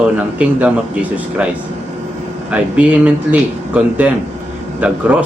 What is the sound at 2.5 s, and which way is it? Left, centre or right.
A man's voice, centre.